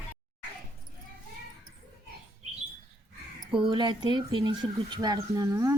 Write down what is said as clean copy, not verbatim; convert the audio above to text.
పూలు అయితే ఫినిష్ గుచ్చి పెడుతున్నాను.